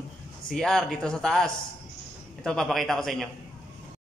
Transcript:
CR dito sa taas. Ito, papakita ko sa inyo.